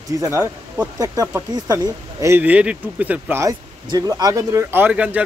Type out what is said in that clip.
Designer প্রত্যেকটা পাকিস্তানি এই ready to পিসের প্রাইস, যেগুলো আগানুরের অর্গানজার।